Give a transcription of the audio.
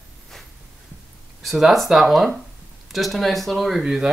So that's that one. Just a nice little review there.